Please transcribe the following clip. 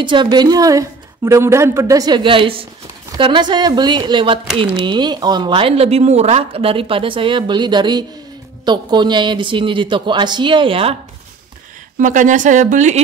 Cabenya mudah-mudahan pedas ya guys. Karena saya beli lewat ini online lebih murah daripada saya beli dari tokonya ya di sini, di toko Asia ya. Makanya saya beli.